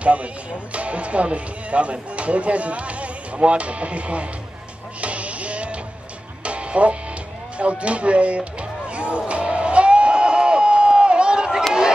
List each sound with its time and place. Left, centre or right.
0.0 s speech: right
5.0 s printer: right
6.4 s music: right
7.5 s speech: right
9.3 s a sound: right